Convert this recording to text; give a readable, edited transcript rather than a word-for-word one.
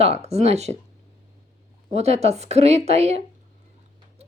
Так, значит, вот это скрытое.